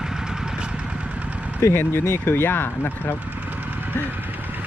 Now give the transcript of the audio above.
ที่เห็นอยู่นี่คือหญ้านะครับ